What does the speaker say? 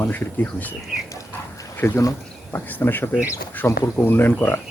মানুষের কি হয়েছে। সেজন্য পাকিস্তানের সাথে সম্পর্ক উন্নয়ন করা।